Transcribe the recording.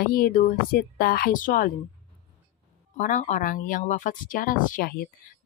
Syahidu sitta hisalin. Orang-orang yang wafat secara syahid.